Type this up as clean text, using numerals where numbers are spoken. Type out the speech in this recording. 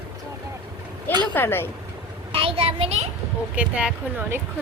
এলো কানাই। ওকে তো এখন অনেকক্ষণ।